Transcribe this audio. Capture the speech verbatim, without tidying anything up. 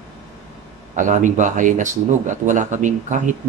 Ang aming bahay ay nasunog at wala kaming kahit